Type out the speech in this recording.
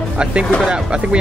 I think we